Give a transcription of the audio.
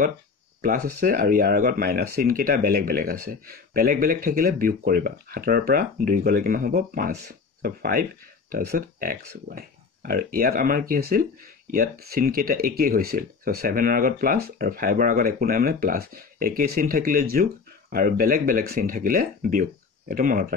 Plus আছে আৰু ইয়াৰ আগত মাইনাছ, চিনকেইটা বেলেগ বেলেগ আছে। বেলেগ বেলেগ থাকিলে বিয়োগ কৰিবা। 7ৰ পৰা 2 গ'লে কিমান হ'ব? 5। চ' 5, তাৰপিছত এক্স ৱাই। আৰু ইয়াত আমাৰ কি হৈছিল? ইয়াত চিনকেইটা একেই হৈছিল। চ' 7ৰ আগত প্লাছ আৰু 5ৰ আগত একো নাই, মানে প্লাছ। একেই চিন থাকিলে যোগ আৰু বেলেগ বেলেগ চিন থাকিলে বিয়োগ। এইটো মনত।